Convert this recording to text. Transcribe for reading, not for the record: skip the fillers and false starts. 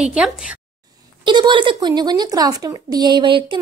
അറിയിക്കാം. ഇതുപോലത്തെ കുഞ്ഞു കുഞ്ഞു ക്രാഫ്റ്റും DIY ഒക്കെ.